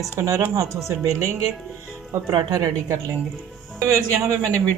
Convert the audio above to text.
इसको नरम हाथों से बेलेंगे और पराठा रेडी कर लेंगे। तो यहाँ पे मैंने।